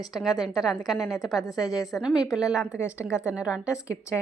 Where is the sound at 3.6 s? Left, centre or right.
Left.